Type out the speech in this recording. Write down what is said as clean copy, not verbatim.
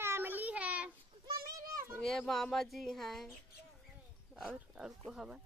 Family है। ये मामा जी हैं। और को हवा।